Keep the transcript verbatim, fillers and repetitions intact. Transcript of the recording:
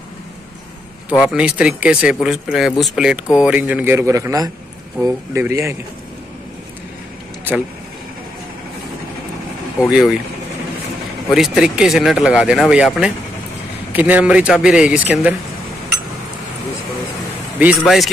तो आपने इस तरीके से बुश प्लेट को और इंजन गियर को रखना है। वो डिबरी है क्या? चल होगी होगी। और इस तरीके से नट लगा देना भाई आपने। कितने नंबर की चाबी रहेगी इसके अंदर? बीस बाईस की।